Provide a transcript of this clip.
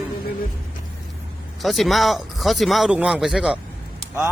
เขาสิมาเอาลูกน้องไปใช่ก็